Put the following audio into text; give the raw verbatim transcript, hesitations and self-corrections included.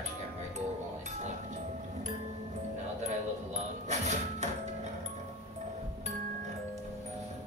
At my door while I slept. Now that I live alone.